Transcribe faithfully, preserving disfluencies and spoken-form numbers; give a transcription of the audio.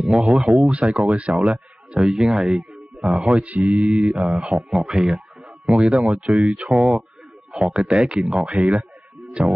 我好好細個嘅時候呢，就已經係誒開始誒學樂器嘅。我記得我最初學嘅第一件樂器呢，就。